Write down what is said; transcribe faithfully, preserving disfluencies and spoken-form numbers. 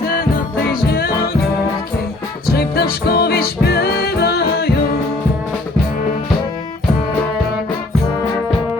Na tej zieloniutkiej trzej ptaszkowie śpiewają.